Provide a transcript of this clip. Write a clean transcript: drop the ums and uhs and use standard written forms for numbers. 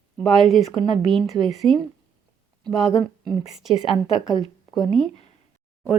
Boil చేసుకున్న beans వేసి బాగా మిక్స్ చేసి అంతా కలుపుకొని.